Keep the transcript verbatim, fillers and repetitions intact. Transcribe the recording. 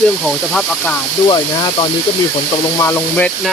เรื่องของสภาพอากาศด้วยนะฮะตอนนี้ก็มีฝนตกลงมาลงเม็ดนะ